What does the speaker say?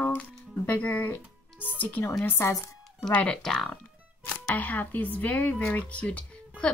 Bigger sticky note, and it says write it down. I have these very, very cute clip.